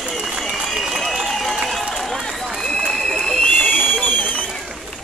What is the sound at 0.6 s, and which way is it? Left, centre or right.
Run, centre.